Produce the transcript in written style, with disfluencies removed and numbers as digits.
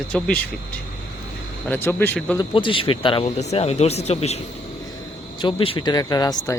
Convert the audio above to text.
24 fit, মানে 24 fit বলতে 25 fit তারা বলতেছে, আমি ধরছি 24 ফিট। 24 ফিটের একটা রাস্তা।